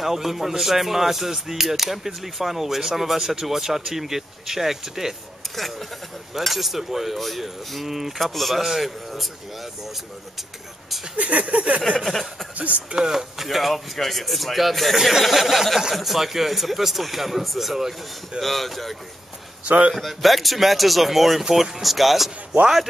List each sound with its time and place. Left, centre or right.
0.0 s speech: centre
5.4 s a sound: centre
6.3 s a man's voice: centre
8.3 s a man's voice: centre
11.1 s a sound: right
12.0 s a sound: centre
12.5 s speech: right
13.1 s a man's voice: centre
18.4 s a man's voice: centre